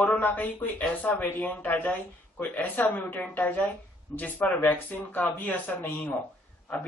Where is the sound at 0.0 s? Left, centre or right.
Left.